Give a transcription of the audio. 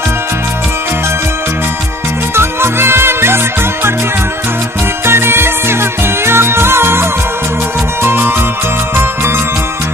Dos mujeres compartiendo mi caricia, mi amor.